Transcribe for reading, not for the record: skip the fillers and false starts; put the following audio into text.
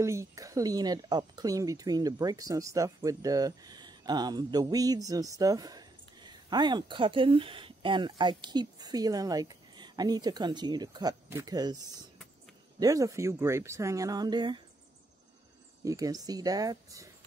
Clean it up, clean between the bricks and stuff with the weeds and stuff. I am cutting, and I keep feeling like I need to continue to cut because there's a few grapes hanging on there. You can see that.